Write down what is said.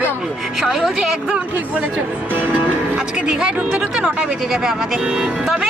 সবাই বলছে একদম ঠিক বলেছো। আজকে দীঘায় ঢুকতে ঢুকতে 9টা বেজে যাবে আমাদের। তবে।